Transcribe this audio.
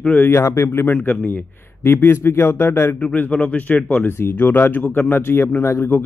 यहाँ पे इंप्लीमेंट करनी है। डीपीएसपी क्या होता है? Directive principle of state policy, जो राज्य को करना चाहिए अपने नागरिकों।